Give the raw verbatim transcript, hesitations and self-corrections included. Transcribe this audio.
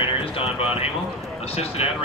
Trainer is Don Von Hamel, assisted at.